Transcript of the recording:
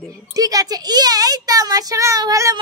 ঠিক আছে। ইয়ে, এই তো আমার সোনা ভালো।